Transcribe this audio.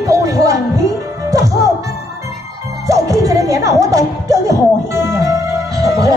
欢喜，足好，做起一个名，那我都叫你欢喜啊。无。